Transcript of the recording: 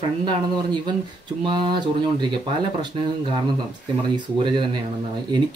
ഫ്രണ്ടാണെന്ന് പറഞ്ഞ് ഇവൻ ചുമ്മാ ചൊറിഞ്ഞുകൊണ്ടിരിക്കുക. പല പ്രശ്നങ്ങളും കാരണം സത്യം പറഞ്ഞ ഈ സൂരജ് തന്നെയാണെന്നാണ് എനിക്ക്.